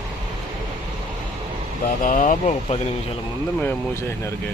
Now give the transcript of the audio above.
దాదాపు ఒక 10 నిమిషాల ముందు మేము మూసేసినారు గేట్.